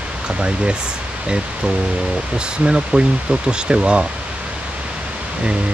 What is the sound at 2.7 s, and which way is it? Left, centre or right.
Speech, right.